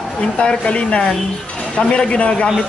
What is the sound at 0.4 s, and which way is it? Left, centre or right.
Speech, left.